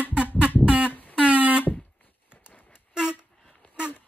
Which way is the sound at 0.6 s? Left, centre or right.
Right.